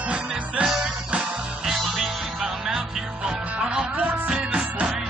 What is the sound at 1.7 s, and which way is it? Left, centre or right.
Music, centre.